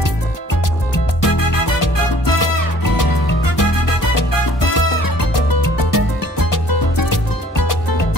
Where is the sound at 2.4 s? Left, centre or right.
Left.